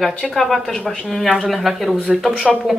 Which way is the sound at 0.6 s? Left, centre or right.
Centre.